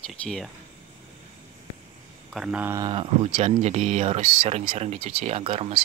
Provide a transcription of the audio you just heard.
Cuci ya. Karena hujan jadi harus sering-sering dicuci agar mesin.